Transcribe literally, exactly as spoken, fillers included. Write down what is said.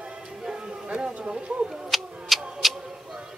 Alors, tu vas reprendre ou pas?